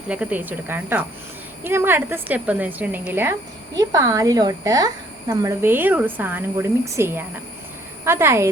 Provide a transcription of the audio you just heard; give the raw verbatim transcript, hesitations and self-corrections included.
ഇതിലൊക്കെ തേച്ചെടുക്കാം കേട്ടോ. ഇനി നമുക്ക് അടുത്ത സ്റ്റെപ്പ് എന്ന് വെച്ചിട്ടുണ്ടെങ്കിൽ ഈ പാലിലോട്ട് നമ്മൾ വേറൊരു സാധനം കൂടി മിക്സ് ചെയ്യാണ്. അതായത്.